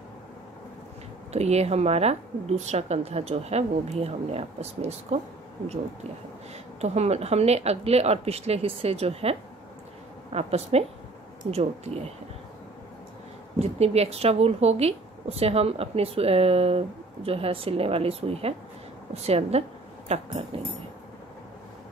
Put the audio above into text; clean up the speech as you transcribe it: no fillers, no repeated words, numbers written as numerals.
तो ये हमारा दूसरा कंधा जो है वो भी हमने आपस में इसको जोड़ दिया है। तो हमने अगले और पिछले हिस्से जो हैं आपस में जोड़ दिए हैं। जितनी भी एक्स्ट्रा वूल होगी उसे हम अपनी जो है सिलने वाली सुई है उसे अंदर टक कर देंगे।